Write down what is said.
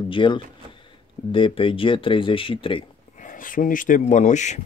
Gel DPG 33. Sunt niște mănuși.